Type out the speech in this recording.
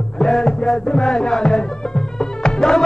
علالك يا زمان علالك.